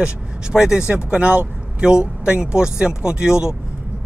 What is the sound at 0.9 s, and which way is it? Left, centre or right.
Speech, right.